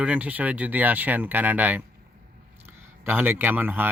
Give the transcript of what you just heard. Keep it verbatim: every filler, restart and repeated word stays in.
Student হিসেবে যদি আসেন কানাডায়, তাহলে কেমন হয়?